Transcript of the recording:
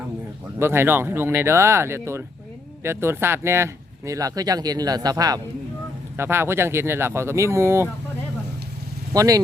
เบิ่งให้น้องให้ลุงในเด้อเรียกตน เรียกตนสัตว์เนี่ยนี่ล่ะคือจังเห็นล่ะสภาพ สภาพคือจังเห็นนี่ล่ะข่อยก็มีหมู่ วันนี้